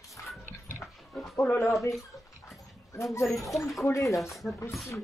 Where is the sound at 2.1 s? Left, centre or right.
Left.